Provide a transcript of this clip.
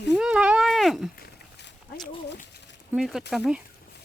Ay. Ay, oo. Umikot kami.